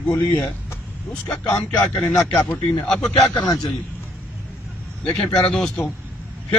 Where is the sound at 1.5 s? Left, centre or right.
Left.